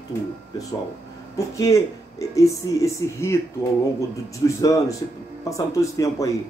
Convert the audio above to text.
Pessoal? Por que esse rito ao longo dos anos, passaram todo esse tempo aí?